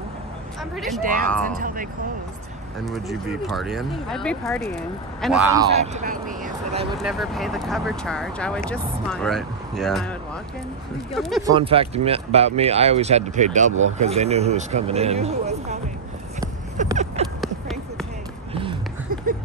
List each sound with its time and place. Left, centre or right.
0.7 s speech: centre
1.0 s speech: right
2.8 s speech: centre
7.0 s speech: centre
11.1 s speech: centre
11.5 s speech: centre
17.4 s a sound: centre
18.5 s run: centre